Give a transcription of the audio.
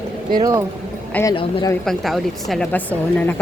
Pero, ayan oh, marami pang tao dito sa labas oh, na.